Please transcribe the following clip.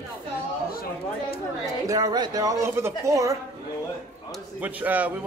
They're all right. They're all over the floor. You know what? Honestly, which we will.